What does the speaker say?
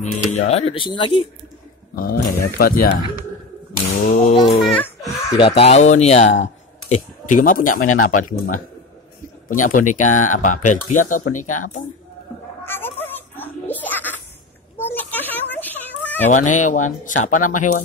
Iya, duduk sini lagi. Oh, hebat ya. Oh, 3 tahun ya. Di rumah punya mainan apa di rumah? Punya boneka apa? Barbie atau boneka apa? Ada boneka, bisa boneka hewan-hewan. Hewan-hewan. Siapa nama hewan?